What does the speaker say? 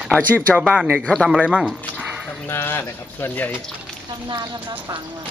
อาชีพชาวบ้านเนี่ยเขาทำอะไรมั่ง ทำนานะครับส่วนใหญ่ ทำนาทำนาปังว่ะ